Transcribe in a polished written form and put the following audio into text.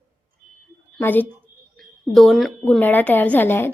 माझे 2 गुंडाळ्या तयार झाल्या आहेत.